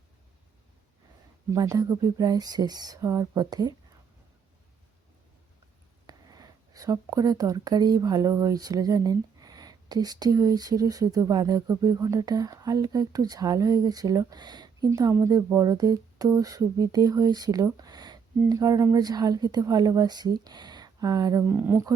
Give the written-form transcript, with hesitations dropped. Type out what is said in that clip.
বাঁধাকপি প্রায় শেষ হওয়ার পথে। সব কটা তরকারিই ভালো হয়েছিল জানেন, টেস্টি হয়েছিল। শুধু বাঁধাকপির ঘন্টটা হালকা একটু ঝাল হয়ে গেছিলো, কিন্তু আমাদের বড়দের তো সুবিধে হয়েছিল, কারণ আমরা ঝাল খেতে ভালোবাসি। আর মুখ।